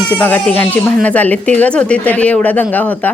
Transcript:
बघा तिघांची भांडणं चालली, तिघच होती तरी एवढा दंगा होता.